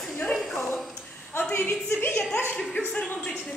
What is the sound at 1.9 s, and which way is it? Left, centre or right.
Speech, left.